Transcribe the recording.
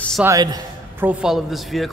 Side profile of this vehicle.